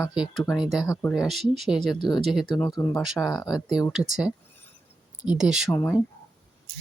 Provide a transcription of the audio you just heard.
একটুখানি দেখা করে আসি, সে যেহেতু নতুন বাসাতে উঠেছে ঈদের সময়।